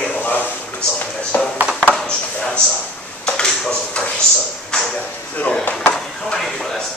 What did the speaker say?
Allowed people to get something that has no potential downside just because of the precious stuff. So yeah. How many people?